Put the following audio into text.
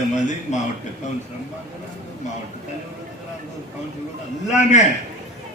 மாதிரி மாவட்ட கவுன்சிலர் இருக்கிறாங்க, மாவட்ட தலைவர் இருக்கிறாங்க, கவுன்சிலர் எல்லாமே.